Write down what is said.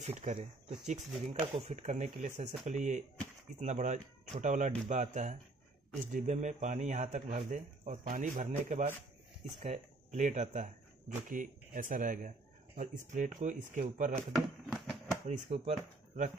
Fit करें। तो chicks drinker को फिट करने के लिए सबसे पहले ये इतना बड़ा छोटा वाला डिब्बा आता है, इस डिब्बे में पानी यहाँ तक भर दे और पानी भरने के बाद इसका प्लेट आता है जो कि ऐसा रहेगा और इस प्लेट को इसके ऊपर रख दे और इसके ऊपर रख।